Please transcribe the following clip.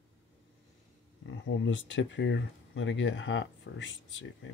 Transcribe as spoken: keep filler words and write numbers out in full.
I'll hold this tip here, let it get hot first. See if maybe.